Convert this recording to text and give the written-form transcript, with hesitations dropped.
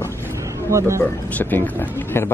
Ładne. Przepiękne.